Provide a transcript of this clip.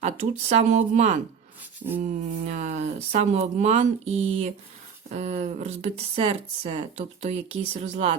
А тут самообман. Самообман і розбите серце, тобто якийсь розлад.